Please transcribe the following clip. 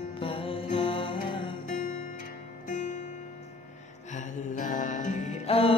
Pala. Alai.